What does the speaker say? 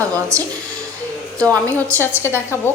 ভালো আছি। তো আমি হচ্ছে আজকে দেখাবো।